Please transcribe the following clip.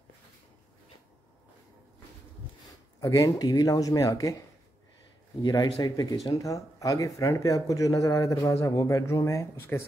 Again TV lounge में आके ये राइट साइड पे किचन था। आगे फ्रंट पे आपको जो नज़र आ रहा है दरवाज़ा वो बेडरूम है। उसके।